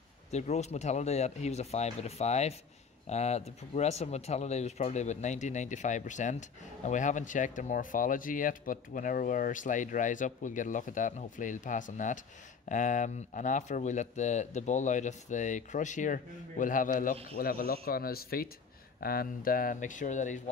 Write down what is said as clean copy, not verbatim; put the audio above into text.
The gross motility, he was a 5 out of 5. The progressive motility was probably about 90-95%, and we haven't checked the morphology yet, but whenever our slide dries up, we'll get a look at that and hopefully he'll pass on that. And after we let the bull out of the crush here, we'll have a look on his feet and make sure that he's